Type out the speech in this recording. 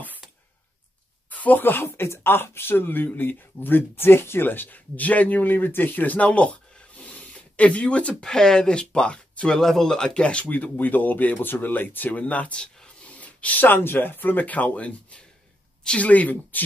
Fuck off. It's absolutely ridiculous. Genuinely ridiculous. Now look, if you were to pare this back to a level that I guess we'd all be able to relate to, and that's Sandra from accounting. She's leaving.